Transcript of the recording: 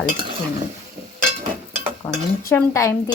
కలుపుకొని కొంచెం టైం.